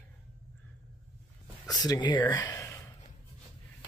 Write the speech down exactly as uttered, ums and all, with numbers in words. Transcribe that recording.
Sitting here.